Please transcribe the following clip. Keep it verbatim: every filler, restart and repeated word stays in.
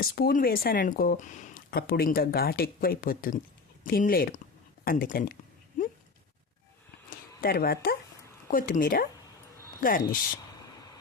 Spoon వేసాననుకో, అప్పుడు ఇంకా ఘాటు ఎక్కువైపోతుంది, తినలేరు. అందుకని తర్వాత కొత్తిమీర గార్నిష్.